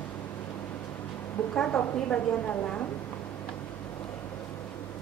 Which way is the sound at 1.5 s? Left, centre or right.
Left.